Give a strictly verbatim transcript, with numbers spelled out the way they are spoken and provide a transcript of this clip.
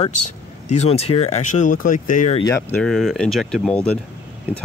These ones here actually look like they are, yep, they're injected molded. You can tell.